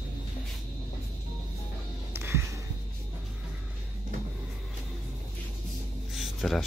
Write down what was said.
Strasznie.